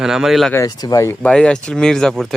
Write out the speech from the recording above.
আমার এলাকায় আসছে ভাই, ভাই আসছিল মির্জাপুর থেকে।